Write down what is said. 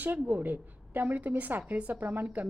गोड आहे, त्यामुळे तुम्ही साखरेचं प्रमाण कमी.